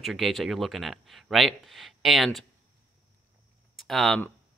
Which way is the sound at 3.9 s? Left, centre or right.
Centre.